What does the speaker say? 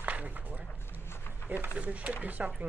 Report. There should be something.